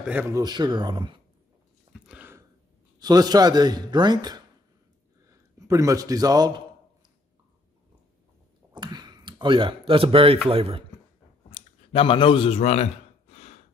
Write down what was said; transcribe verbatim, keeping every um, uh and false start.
They have a little sugar on them. So let's try the drink. Pretty much dissolved. Oh yeah, that's a berry flavor. Now my nose is running.